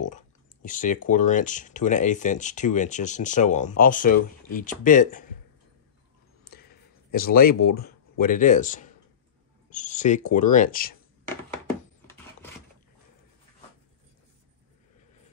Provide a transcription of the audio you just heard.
You see a 1/4 inch, 2 1/8 inch, 2 inches, and so on. Also, each bit is labeled what it is. See, a 1/4 inch.